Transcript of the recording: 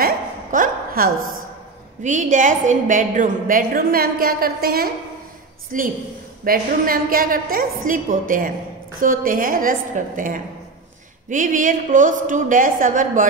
है कौन? House. We dash in bedroom. Bedroom में हम क्या करते हैं? स्लीप। बेडरूम में हम क्या करते हैं? स्लीप होते हैं, सोते हैं, रेस्ट करते हैं। We wear clothes to dash our body.